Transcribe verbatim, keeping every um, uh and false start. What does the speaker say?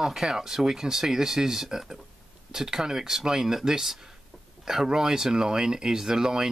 Mark out so we can see this is uh, to kind of explain that this horizon line is the line.